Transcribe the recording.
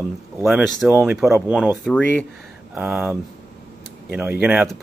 Lemish still only put up 103. You know, you're going to have to